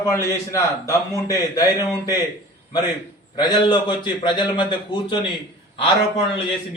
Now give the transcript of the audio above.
ఆరోపణలు చేసిన దమ్ముంటే, ధైర్యం ఉంటే మరి ప్రజల్లోకి వచ్చి ప్రజల మధ్య కూర్చొని ఆరోపణలు చేసి.